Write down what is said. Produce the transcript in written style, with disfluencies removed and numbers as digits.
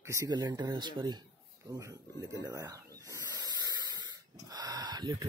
किसी का लेंटर है उस पर ही लेकर लगाया। लिफ्ट।